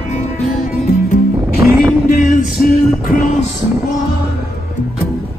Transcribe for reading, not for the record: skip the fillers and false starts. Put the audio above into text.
Came dancing across the water.